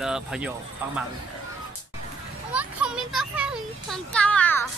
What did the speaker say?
的朋友帮忙。我们孔明灯会很高啊。